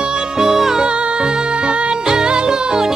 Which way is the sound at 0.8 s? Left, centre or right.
Right.